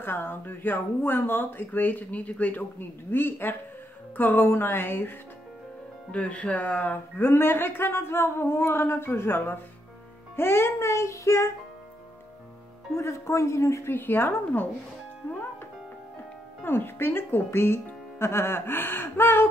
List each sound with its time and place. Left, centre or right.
0.0 s speech: left
3.1 s speech: left
6.1 s speech: left
12.9 s speech: left
13.9 s speech: left
16.6 s speech: left